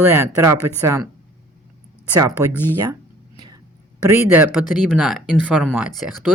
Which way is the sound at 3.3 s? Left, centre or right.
Centre.